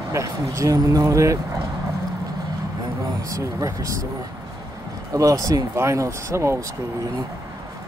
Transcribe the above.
Back from the gym and all that. I'm going to see a record store. I love seeing vinyls. I'm old school, you know.